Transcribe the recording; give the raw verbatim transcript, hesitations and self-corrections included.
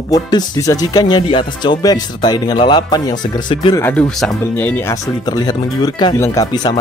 Pedes. Disajikannya di atas cobek, disertai dengan lalapan yang seger-seger. Aduh, sambelnya ini asli terlihat menggiurkan. Dilengkapi sama